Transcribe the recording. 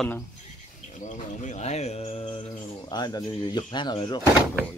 Không biết ai ai ta giật phát rồi rốt rồi.